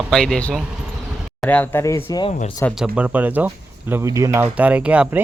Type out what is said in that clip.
અપાઈ દઈશું. ઘરે આવતા રહીએ છીએ. વરસાદ જબ્બર પડે તો એટલે વિડીયો ના આવતા રહે કે આપણે.